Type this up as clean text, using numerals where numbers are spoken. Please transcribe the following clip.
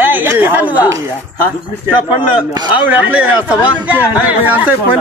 పండ్లు ఆవిడ ఎట్లా వేస్తావా? పండ్లు.